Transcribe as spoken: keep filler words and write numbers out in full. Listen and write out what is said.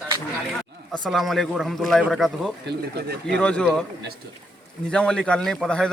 అస్సలం అయికు వరహమతుల్లాహి వబరకాతుహు. ఈరోజు నిజాంవల్లి కాలనీ పదహైదు.